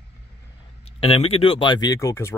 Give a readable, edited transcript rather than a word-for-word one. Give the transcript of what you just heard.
And then we could do it by vehicle because we're